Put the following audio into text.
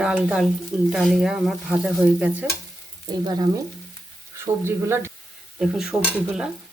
Dahlia আমার ভাজা হয়ে গেছে। এইবার আমি সবজিগুলো, দেখুন সবজিগুলো।